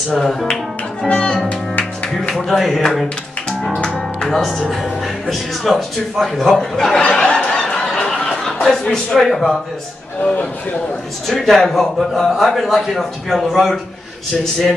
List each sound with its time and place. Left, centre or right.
0.1 s a man's voice: centre
1.0 s speech: left
2.5 s a man's voice: centre
4.2 s a man's voice: centre
7.0 s a sound: left
7.6 s fowl: centre
8.6 s a man's voice: centre
11.2 s a man's voice: centre